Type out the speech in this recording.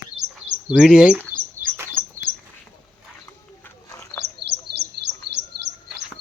VDI.